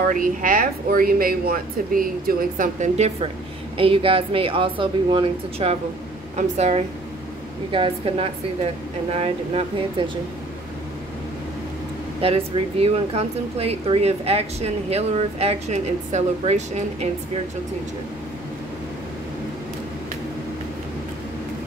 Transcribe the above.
Already have, or you may want to be doing something different. And you guys may also be wanting to travel. I'm sorry, you guys could not see that, and I did not pay attention. That is review and contemplate, three of action, healer of action, and celebration, and spiritual teacher.